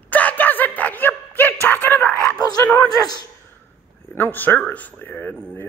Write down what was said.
That doesn't... You're talking about apples and oranges. No, seriously.